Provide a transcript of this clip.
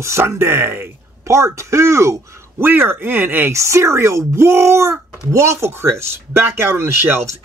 Sunday, part 2. We are in a cereal war. Waffle Crisp back out on the shelves.